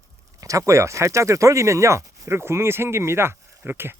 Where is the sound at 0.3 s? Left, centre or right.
Right.